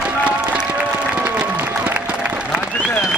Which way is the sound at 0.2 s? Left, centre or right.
Centre.